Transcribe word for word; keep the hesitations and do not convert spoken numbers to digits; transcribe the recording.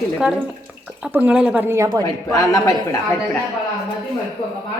അപ്പൊ നിങ്ങളല്ലേ പറഞ്ഞു ഞാൻ പരിപ്പ്. ആ, എന്നാ പരിപ്പിടാ, പരിപ്പിടാ. പരിപ്പൊക്കെ.